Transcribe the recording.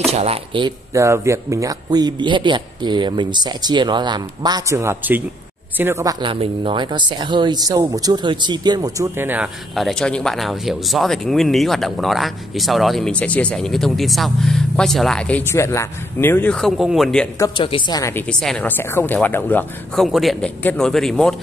Trở lại cái việc bình ắc quy bị hết điện thì mình sẽ chia nó làm 3 trường hợp chính. Xin lỗi các bạn là mình nói nó sẽ hơi sâu một chút, hơi chi tiết một chút, nên là để cho những bạn nào hiểu rõ về cái nguyên lý hoạt động của nó đã, thì sau đó thì mình sẽ chia sẻ những cái thông tin sau. Quay trở lại cái chuyện là nếu như không có nguồn điện cấp cho cái xe này thì cái xe này nó sẽ không thể hoạt động được, không có điện để kết nối với remote.